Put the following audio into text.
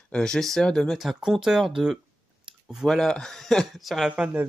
J'essaierai de mettre un compteur de voilà sur la fin de la